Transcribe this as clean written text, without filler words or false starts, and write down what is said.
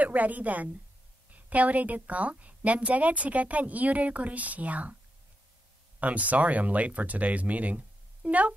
It ready then. 대화를 듣고 남자가 지각한 이유를 고르시오. I'm sorry I'm late for today's meeting. No.